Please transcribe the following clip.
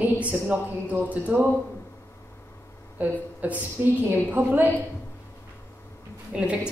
Of knocking door to door, of speaking in public. In the